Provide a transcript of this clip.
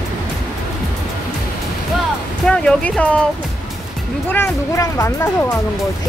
그럼 여기서 누구랑 누구랑 만나서 가는 거지?